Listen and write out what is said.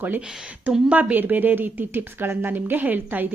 ತುಂಬ ಬೇರೆ ಬೇರೆ ರೀತಿ ಟಿಪ್ಸ್ಗಳನ್ನು ನಿಮಗೆ ಹೇಳ್ತಾ ಇದ್ದೀನಿ.